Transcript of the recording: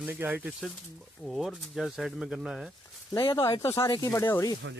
गन्ने की हाइट इससे और जैसे साइड में गन्ना है। नहीं, ये तो हाइट तो सारे की बढ़िया हो रही। हाँ।